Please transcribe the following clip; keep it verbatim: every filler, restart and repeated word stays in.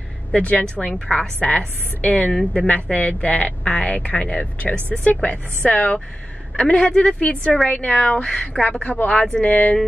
the gentling process in the method that I kind of chose to stick with. So I'm gonna head to the feed store right now, grab a couple odds and ends.